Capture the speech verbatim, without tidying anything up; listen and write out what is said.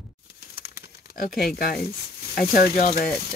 Okay guys, I told y'all that